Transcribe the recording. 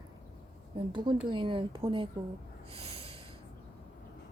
묵은둥이는 보내고.